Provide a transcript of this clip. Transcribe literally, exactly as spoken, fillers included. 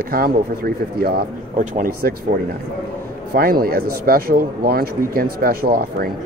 Combo for three fifty off or twenty-six forty-nine. Finally, as a special launch weekend special offering,